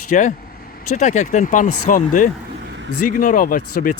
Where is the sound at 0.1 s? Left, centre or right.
Left.